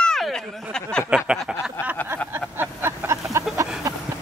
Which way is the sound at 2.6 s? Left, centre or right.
Right.